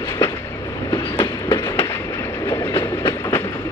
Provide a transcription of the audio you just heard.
(no speech)